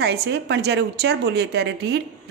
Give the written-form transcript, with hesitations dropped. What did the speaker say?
થાય છે, પણ જ્યારે ઉચ્ચાર બોલીએ ત્યારે રીડ.